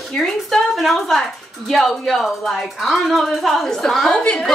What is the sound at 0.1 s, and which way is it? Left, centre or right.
A woman's voice, centre.